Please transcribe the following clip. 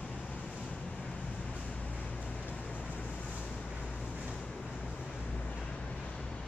(no speech)